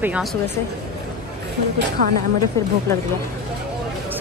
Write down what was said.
यहाँ सुबह से मुझे कुछ खाना है, मुझे फिर भूख लग रही है।